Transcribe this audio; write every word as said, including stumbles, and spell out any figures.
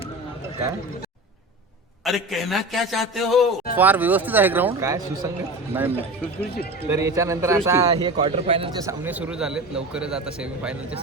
काय? अरे, कहना क्या चाहते हो? फार व्यवस्थित आहे ग्राउंड. काय सुसंगत. नाही नाही. तर याच्यानंतर आता हे क्वार्टर फायनलचे सामने सुरू झालेत. लवकरच आता सेमी फायनलचे.